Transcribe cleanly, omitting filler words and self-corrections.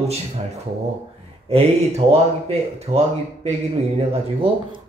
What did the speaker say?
놓지 말고 A 더하기 빼기로 인해 가지고.